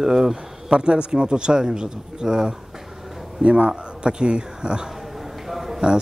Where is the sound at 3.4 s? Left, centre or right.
Right.